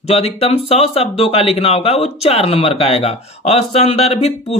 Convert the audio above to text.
जो अधिकतम 100 शब्दों का लिखना होगा वो 4 नंबर का आएगा। और संदर्भित